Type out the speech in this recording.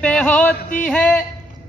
पे होती है।